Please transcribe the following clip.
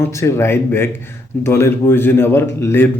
হচ্ছে right back, দলের প্রয়োজনে আবার লেফট।